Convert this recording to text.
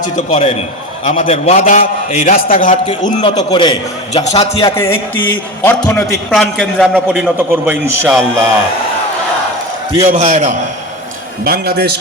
করেন। আমাদের ওয়াদা, এই রাস্তাঘাটকে উন্নত করে সাথিয়াকে একটি অর্থনৈতিক প্রাণকেন্দ্রে আমরা পরিণত করব ইনশাআল্লাহ। প্রিয় ভাইয়েরা, বাংলাদেশ।